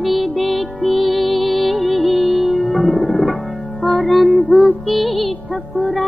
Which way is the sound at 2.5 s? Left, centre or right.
Left.